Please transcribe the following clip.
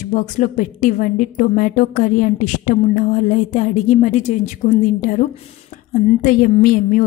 బాక్స్లో పెట్టి ఇవ్వండి. టొమాటో కర్రీ అంటే ఇష్టం ఉన్న వాళ్ళు అయితే అడిగి మరీ చేయించుకొని తింటారు. అంత ఎమ్మి ఎమ్మి.